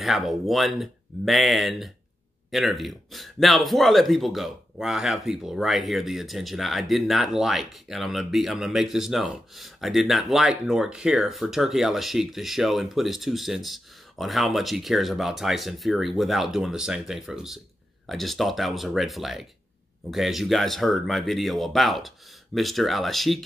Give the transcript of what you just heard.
Have a one-man interview. Now, before I let people go, where I have people right here, the attention, I did not like, and I'm gonna make this known. I did not like nor care for Turki Alalshikh to show and put his 2 cents on how much he cares about Tyson Fury without doing the same thing for Usyk. I just thought that was a red flag. Okay, as you guys heard my video about Mr. Alalshikh.